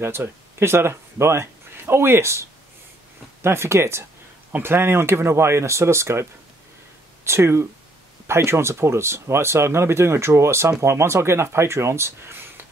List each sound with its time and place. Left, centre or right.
0.0 s speech: right
3.4 s speech: right
4.5 s speech: right
7.2 s speech: right